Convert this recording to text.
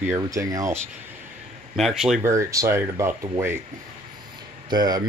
Everything else. I'm actually very excited about the weight. The